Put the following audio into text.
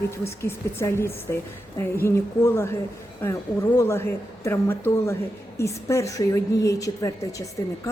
Вузькі спеціалісти, гінекологи, урологи, травматологи. І з першої 1/4 частини.